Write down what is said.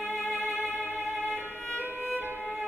(no speech)